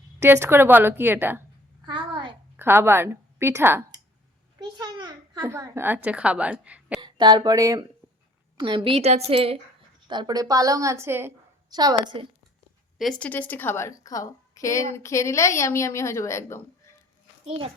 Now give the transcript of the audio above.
Test করে বলো কি এটা? খাবার। খাবার, পিঠা। পিঠা না, খাবার। আচ্ছা, খাবার। তারপরে বিট আছে, তারপরে পালং আছে, সব আছে। টেস্টি টেস্টি খাবার খাও, খেয়ে খেয়ে নিলে ইয়ামি ইয়ামি হয়ে যাবে একদম। এই দেখো।